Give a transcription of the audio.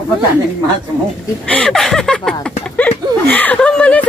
Pataning mas mo. Bata. Ang bala.